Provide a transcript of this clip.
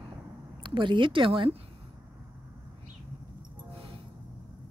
What are you doing?